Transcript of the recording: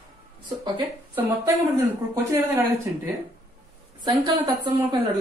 So okay, so మొత్తంగా మనం question ఏ విధంగా అడగచ్చు అంటే సంకలన తత్సమ మూలకం.